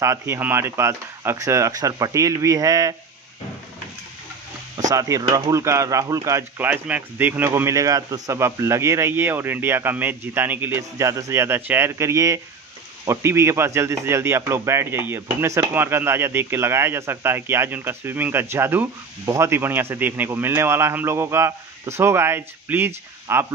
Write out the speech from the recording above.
साथ ही हमारे पास अक्षर पटेल भी है और साथ ही राहुल का आज क्लाइमैक्स देखने को मिलेगा। तो सब आप लगे रहिए और इंडिया का मैच जिताने के लिए ज़्यादा से ज़्यादा शेयर करिए और टीवी के पास जल्दी से जल्दी आप लोग बैठ जाइए। भुवनेश्वर कुमार का अंदाज़ा देख के लगाया जा सकता है कि आज उनका स्विमिंग का जादू बहुत ही बढ़िया से देखने को मिलने वाला है हम लोगों का। तो so guys please आप।